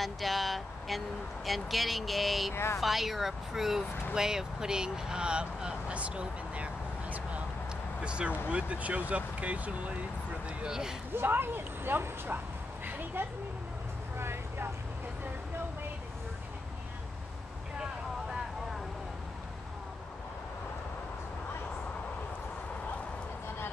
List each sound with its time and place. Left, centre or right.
0.0 s speech: centre
2.5 s speech: left
2.8 s speech: centre; by 9.9 s right
10.6 s speech: centre
11.1 s speech: right
14.1 s vehicle: right